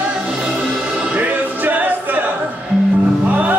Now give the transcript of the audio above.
It's just a